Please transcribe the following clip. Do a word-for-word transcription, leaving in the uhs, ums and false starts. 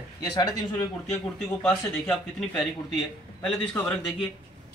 ये साढ़े तीन सौ रुपये कुर्ती है। कुर्ती को पास से देखिए आप, कितनी प्यारी कुर्ती है। पहले तो इसका वर्क देखिए।